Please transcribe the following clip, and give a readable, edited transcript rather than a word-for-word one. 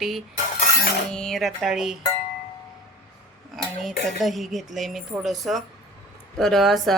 आणि रताळी आणि इथं दही घेतलंय मी थोडंसं. तर असं.